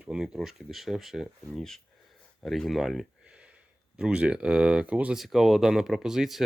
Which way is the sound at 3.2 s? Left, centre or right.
Centre.